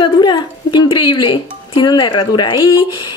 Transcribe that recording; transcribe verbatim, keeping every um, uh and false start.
Herradura, qué increíble. Tiene una herradura ahí.